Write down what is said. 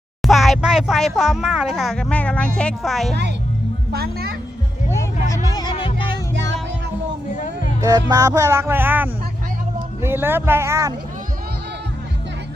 ฝ่ายป้ายไฟพร้อมมากเลยค่ะ แม่กำลังเช็คไฟ ฟังนะ อันนี้ใกล้ อย่าไปเอาลงเลย เกิดมาเพื่อรักไรอัน ถ้าใครเอาลง We love ไรอัน.